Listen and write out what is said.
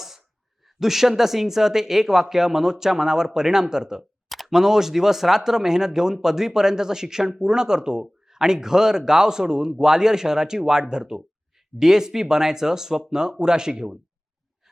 दुष्यंत सिंगचं ते एक वाक्य मनोजच्या मनावर परिणाम करतं. मनोज दिवस रात्र मेहनत घेऊन पदवीपर्यंतचं शिक्षण पूर्ण करतो आणि घर गाव सोडून ग्वालियर शहराची वाट धरतो, DSP बनायचं स्वप्न उराशी घेऊन.